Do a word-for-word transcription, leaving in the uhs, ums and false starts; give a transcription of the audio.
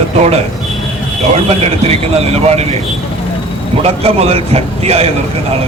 ത്തോട് government എടുത്തിരിക്കുന്ന നിലപാടിനെ തുടക്കം മുതൽ ശക്തിയായി എതിർക്കുന്ന ആളുകൾ.